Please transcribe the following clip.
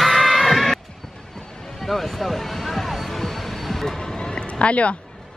Давай, вставай. Алло.